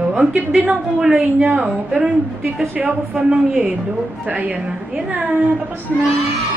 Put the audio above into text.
Ang cute din ng kulay niya, oh. Pero hindi kasi ako fan ng yellow. So, ayan na. Ayan na. Tapos na.